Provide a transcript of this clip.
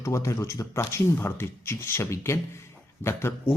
চট্টোপাধ্যায় রচিত প্রাচীন ভারতের চিকিৎসা বিজ্ঞান, ডাক্তার।